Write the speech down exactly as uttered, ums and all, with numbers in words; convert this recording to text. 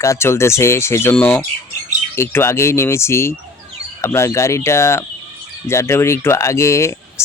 কাজ চলতেছে, সেজন্য একটু আগেই নেমেছি। আপনার গাড়িটা যাত্রাবাড়ি একটু আগে।